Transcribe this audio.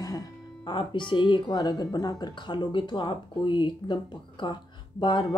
आप इसे एक बार अगर बनाकर खा लोगे तो आपको एकदम पक्का बार बार।